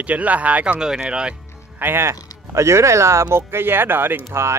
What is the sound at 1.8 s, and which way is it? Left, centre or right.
Speech, right.